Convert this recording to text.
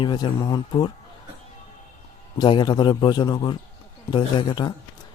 বাজার মোহনপুর জায়গাটা ধরে ব্রজনগর ধরে জায়গাটা।